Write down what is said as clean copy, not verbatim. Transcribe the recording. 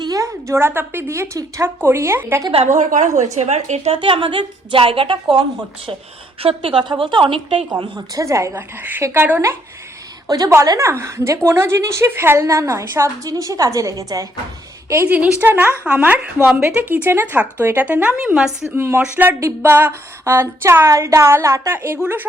দিয়ে জোড়াতাপ্পি দিয়ে ঠিকঠাক করিয়ে এটাকে ব্যবহার করা হয়েছে। এবার এটাতে আমাদের জায়গাটা কম হচ্ছে, সত্যি কথা বলতে অনেকটাই কম হচ্ছে জায়গাটা। সে কারণে ওই যে বলে না যে কোনো জিনিসই ফেলনা নয়, সব জিনিসই কাজে লেগে যায়। এই জিনিসটা না আমার বম্বেতে কিচেনে থাকতো। এটাতে না আমি মশলার ডিব্বা, চাল, ডাল, আটা এগুলো।